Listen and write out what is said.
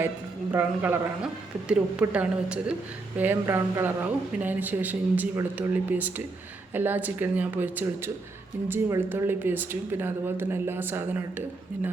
Brown കളറാണ്. ഇത്തിരി ഉപ്പിട്ടാണ് വെച്ചത്, വേഗം ബ്രൗൺ കളറാവും. പിന്നെ അതിന് ശേഷം ഇഞ്ചി വെളുത്തുള്ളി പേസ്റ്റ് എല്ലാ ചിക്കനും ഞാൻ പൊരിച്ച് വെച്ചു. ഇഞ്ചി വെളുത്തുള്ളി പേസ്റ്റും പിന്നെ അതുപോലെ തന്നെ എല്ലാ സാധനവും ഇട്ട് പിന്നെ.